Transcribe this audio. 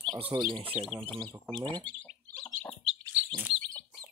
As rolinhas chegando também para comer.